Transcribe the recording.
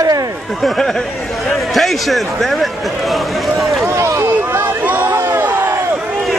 Patience, damn it!